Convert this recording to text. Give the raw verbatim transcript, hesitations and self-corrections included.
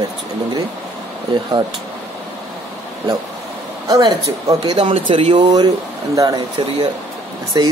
വരച്ചു, അല്ലെങ്കിൽ ഒരു ഹാർട്ട് ലവ് അത് വരച്ചു. ഓക്കെ, ഇത് നമ്മൾ ചെറിയൊരു എന്താണ് ചെറിയ സൈസ്.